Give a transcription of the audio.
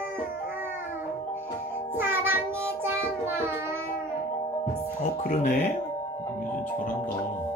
사랑해잖아. 어, 그러네. 유진 잘한다.